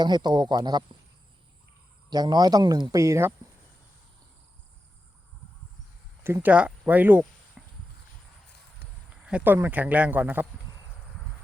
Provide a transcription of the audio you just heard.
ให้โตก่อนนะครับ อย่างน้อยต้อง1 ปีนะครับ ถึงจะไว้ลูก ให้ต้นมันแข็งแรงก่อนนะครับ